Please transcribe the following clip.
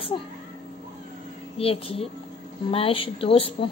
E aqui mais 2 pontos.